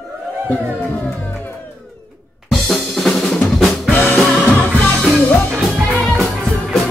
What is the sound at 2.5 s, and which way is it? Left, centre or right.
Drum kit, centre.